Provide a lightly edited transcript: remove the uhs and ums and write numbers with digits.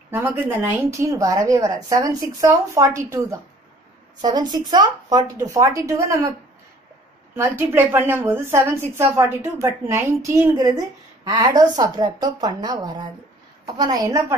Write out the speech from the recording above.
நமக்கு இந்த 19 வரவே வராது. 7 6ஆவும் 42 தான். 7 6ஆ 42. 42வை நம்ம மல்டிப்ளை பண்ணும்போது 7 6ஆ 42. பட் 19ங்கிறது ஆடோ சப்ராக்டோ பண்ணால் வராது. அப்போ நான் என்ன